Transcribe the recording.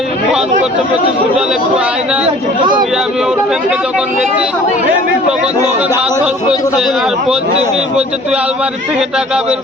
Phone করতে বলছে, সুজল একটু আয় না। দিয়ে আমি ওখানকে যখন গেছি তখন তোকে মারধর করছে আর বলছে কি, বলছে তুই আলমারি থেকে টাকা বের।